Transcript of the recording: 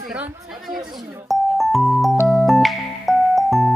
그런 소신으로.